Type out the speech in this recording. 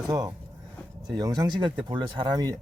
그래서 제 영상 찍을 때 본래 사람이.